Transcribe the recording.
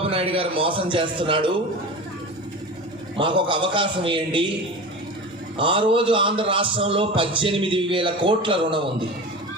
నాయుడు గారు మోసం చేస్తున్నాడు, మాకు ఒక అవకాశం ఇవ్వండి. ఆ రోజు ఆంధ్ర రాష్ట్రంలో 18,000 కోట్ల రుణం ఉంది.